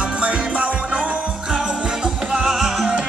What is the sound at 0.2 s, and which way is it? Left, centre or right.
Music, right.